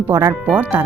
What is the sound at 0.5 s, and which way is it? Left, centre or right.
Speech, right.